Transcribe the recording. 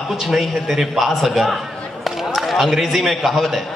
कुछ नहीं है तेरे पास अगर, अंग्रेजी में कहावत है।